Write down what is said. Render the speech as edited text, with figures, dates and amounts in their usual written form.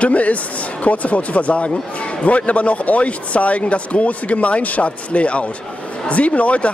Stimme ist kurz davor zu versagen. Wir wollten aber noch euch zeigen, das große Gemeinschaftslayout. 7 Leute.